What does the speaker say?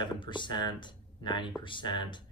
7%, 90%.